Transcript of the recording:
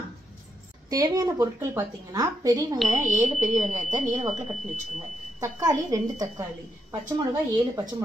தேவையான பொருட்கள் பார்த்தீங்கன்னா பெரிய வெங்காயம் 7 பெரிய வெங்காயத்தை நீல வாக்கில் கட் பண்ணி வச்சுக்கோங்க. தக்காளி 2 தக்காளி, பச்சை மிளகாய் 7 பச்சை.